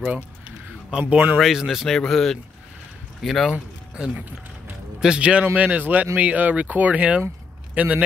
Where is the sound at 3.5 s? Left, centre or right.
Centre.